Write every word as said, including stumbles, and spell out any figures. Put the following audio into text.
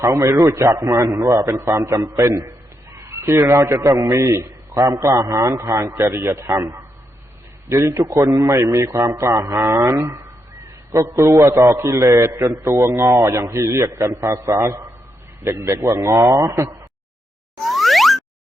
เขาไม่รู้จักมันว่าเป็นความจำเป็น ที่เราจะต้องมีความกล้าหาญทางจริยธรรม เดี๋ยวนี้ทุกคนไม่มีความกล้าหาญ ก็กลัวต่อกิเลสจนตัวงออย่างที่เรียกกันภาษา เด็กๆว่างอ